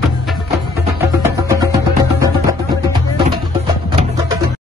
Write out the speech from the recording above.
(no speech)